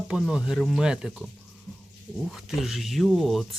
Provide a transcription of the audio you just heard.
Герметиком. Ух ти ж йо,